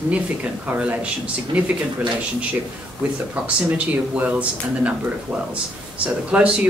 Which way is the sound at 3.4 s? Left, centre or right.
Centre.